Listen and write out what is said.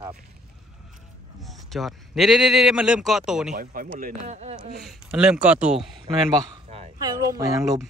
ครับ จอด เดี๋ยวๆๆ มันเริ่มเกาะโตนี่ หอยหมดเลยเนี่ย มันเริ่มเกาะโต แม่นบ่ ใช่ หอยนางรม หอยนางรม